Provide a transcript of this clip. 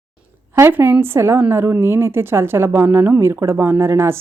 Hi friends, ఎలా ఉన్నారు? నేనైతే చాలా చాలా బాగున్నాను. మీరు కూడా బాగున్నారని.